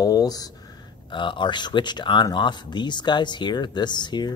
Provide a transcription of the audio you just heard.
Holes are switched on and off. These guys here, this here,